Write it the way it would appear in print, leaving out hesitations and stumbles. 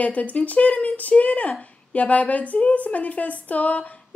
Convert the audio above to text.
Diz: mentira, mentira! E a Bárbara diz: se manifestou.